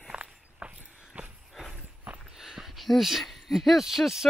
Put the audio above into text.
It's just so.